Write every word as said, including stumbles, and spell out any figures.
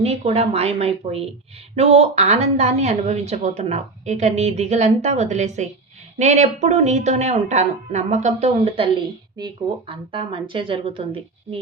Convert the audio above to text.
కూడా మాయమైపోయి నువ్వు ఆనందాన్ని అనుభవించబోతున్నావు. ఇక నీ దిగులంతా వదిలేసేయి. నేనెప్పుడూ నీతోనే ఉంటాను. నమ్మకంతో ఉండు తల్లి, నీకు అంతా మంచే జరుగుతుంది. నీ.